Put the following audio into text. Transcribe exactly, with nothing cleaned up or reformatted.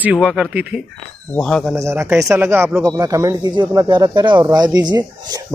हुआ करती थी, वहाँ का नज़ारा कैसा लगा आप लोग अपना कमेंट कीजिए, अपना प्यारा प्यारा और राय दीजिए।